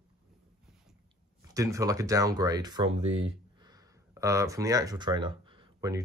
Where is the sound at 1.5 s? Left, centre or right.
Centre.